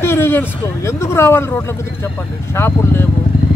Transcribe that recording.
రీజన్స్కు ఎందుకు రావాలి రోడ్ల మీదకి చెప్పండి? షాపులు లేవు.